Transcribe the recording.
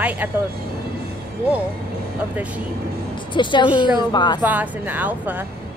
Bite at the wool of the sheep. To show who's boss. Boss and the alpha.